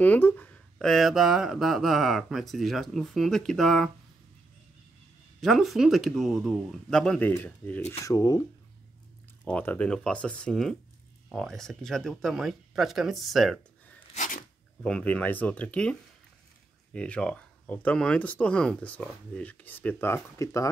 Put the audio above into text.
Fundo como é que se diz? Já no fundo aqui da bandeja. Veja aí, show. Ó, tá vendo? Eu faço assim. Ó, essa aqui já deu o tamanho praticamente certo. Vamos ver mais outra aqui. Veja, ó. Ó o tamanho dos torrão, pessoal. Veja que espetáculo que tá.